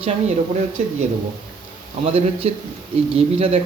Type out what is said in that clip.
আমি এর ওপরে হচ্ছে দিয়ে দেবো। আমাদের হচ্ছে এই গ্রেভিটা দেখো।